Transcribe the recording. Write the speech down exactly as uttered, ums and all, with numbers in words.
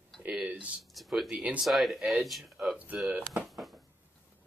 Is to put the inside edge of the